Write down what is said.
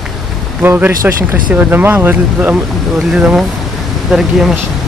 Вова говорит, что очень красивые дома, возле домов дорогие машины.